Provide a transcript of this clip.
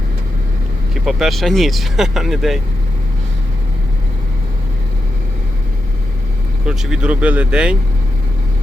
Типа перша ніч, а не день. Коротше, відробили день.